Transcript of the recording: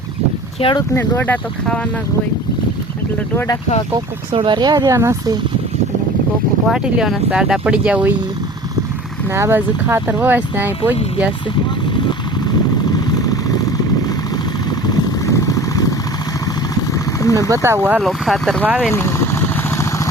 ખેડૂતને ડોડા તો ખાવાના જ હોય, એટલે ડોડા ખાવા કોક કોક છોડવા રહેવા દેવાના છે અને કોક કોક વાટી લેવાના છે, આડા પડી ગયા હોય. ને આ બાજુ ખાતર વવાય છે, અહીં પહોંચી ગયા છે. તમને બતાવું, હાલો ખાતર વાવે નહીં.